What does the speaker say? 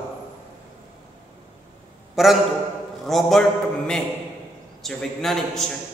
પરંતુ રોબર્ટ મે જે વૈજ્ઞાનિક છે.